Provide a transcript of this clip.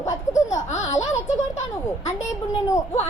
బతుకుతుందో అలా రెచ్చగొడతావు నువ్వు. అంటే ఇప్పుడు నేను నువ్వు.